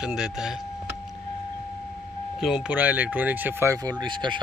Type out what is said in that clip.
देता है, क्यों पूरा इलेक्ट्रॉनिक से 5 वोल्ट इसका।